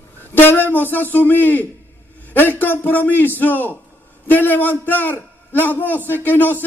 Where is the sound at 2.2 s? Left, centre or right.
Left.